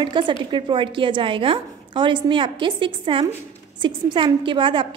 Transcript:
का certificate provide किया जाएगा और इसमें आपके 6 सेम के बाद आपके।